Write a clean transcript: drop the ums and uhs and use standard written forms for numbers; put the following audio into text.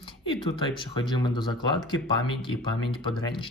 I tutaj przechodzimy do zakładki Pamięć i pamięć podręczna.